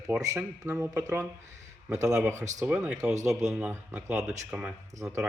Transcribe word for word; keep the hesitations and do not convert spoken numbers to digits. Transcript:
Поршень, пневмопатрон, металева хрестовина, яка оздоблена накладочками з натурального.